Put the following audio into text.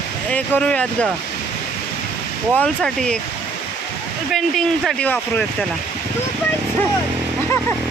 हे करूयात ग, वॉलसाठी एक पेंटिंगसाठी वापरूयात त्याला. तू पण.